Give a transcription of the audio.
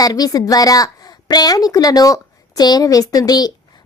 Service ద్వారా ప్రయాణికులను చేరవేస్తుంది.